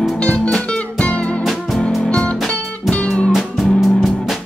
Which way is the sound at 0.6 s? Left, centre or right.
Centre.